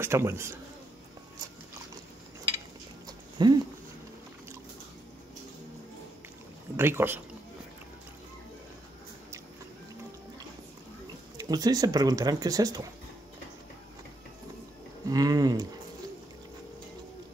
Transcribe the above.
Están buenos. Ricos. Ustedes se preguntarán qué es esto.